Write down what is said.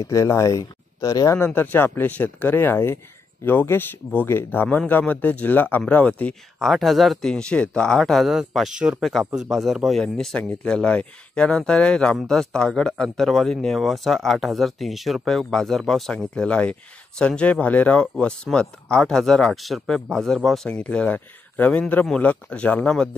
सांगितलेला आहे. तर यानंतरचे आपले शेतकरी आहे योगेश भोगे, धामणगावमध्ये, जिल्हा अमरावती, 8300 तर 8500 रुपये कापूस बाजारभाव यांनी सांगितलेला आहे. यानंतर आहे रामदास तागड, अंतरवाली नेवासा, 8300 रुपये बाजारभाव सांगितलेला आहे. संजय भालेराव, वसमत, 8800 रुपये बाजारभाव सांगितलेला आहे. रवींद्र मुलक, जालनामध्ये.